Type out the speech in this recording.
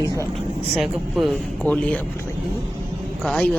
சிகப்பு கோழி அவரை காய்.